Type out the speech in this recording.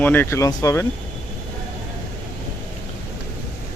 একটি লঞ্চ পাবেন।